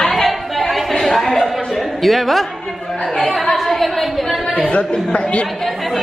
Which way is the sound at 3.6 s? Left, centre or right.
Centre.